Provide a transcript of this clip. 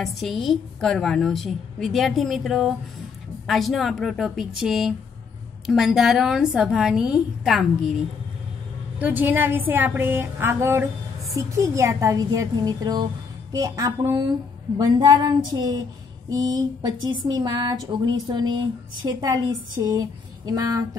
છે એ કરવાનો છે. વિદ્યાર્થી મિત્રો, આજનો આપણો ટોપિક છે બંધારણ સભાની કામગીરી. તો જેના વિશે આપણે આગળ શીખી ગયા હતા વિદ્યાર્થી મિત્રો, કે આપણું બંધારણ છે એ 25મી માર્ચ 1946 છે, એમાં.